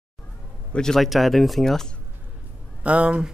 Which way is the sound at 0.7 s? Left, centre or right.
Centre.